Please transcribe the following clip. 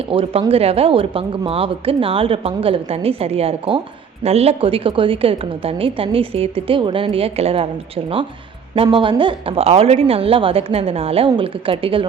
ஒரு பங்கு ரவை ஒரு பங்கு மாவுக்கு 4.5 பங்கு அளவு தண்ணி சரியாக இருக்கும். நல்லா கொதிக்க கொதிக்க இருக்கணும் தண்ணி. தண்ணி சேர்த்துட்டு உடனடியாக கிளற ஆரம்பிச்சிடணும். நம்ம ஆல்ரெடி நல்லா வதக்குனதுனால உங்களுக்கு கட்டிகள்.